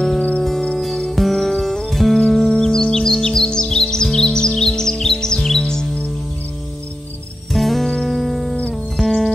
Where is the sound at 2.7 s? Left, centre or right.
Left.